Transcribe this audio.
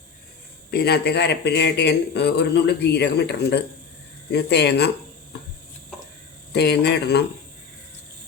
ഇതിനകത്തേക്ക് അരപ്പിനായിട്ട് ഞാൻ ഒരു നുള്ളു ജീരകം ഇട്ടിട്ടുണ്ട്. പിന്നെ തേങ്ങ ഇടണം.